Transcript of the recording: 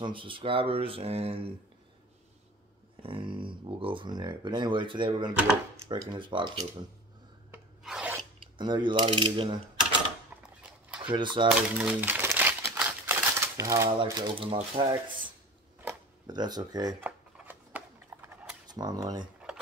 Some subscribers and we'll go from there. But anyway, today we're going to be breaking this box open. I know a lot of you are going to criticize me for how I like to open my packs, but that's okay. It's my money.